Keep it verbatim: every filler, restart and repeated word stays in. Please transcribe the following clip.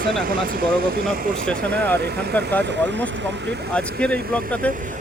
এখন আছি বড় গোপীনাথপুর স্টেশনে, আর এখানকার কাজ অলমোস্ট কমপ্লিট। আজকের এই ব্লগটাতে।